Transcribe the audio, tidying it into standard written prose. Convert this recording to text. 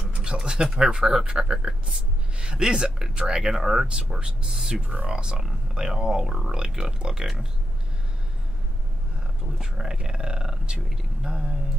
My rare cards. These dragon arts were super awesome. They all were really good looking. Blue Dragon, 289.